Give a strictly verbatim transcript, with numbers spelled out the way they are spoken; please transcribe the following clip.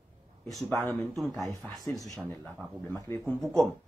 E si w pa renmen tou, m ka efase l sou chanèl la, pa pwoblèm. M ap kenbe kou m pou kò m.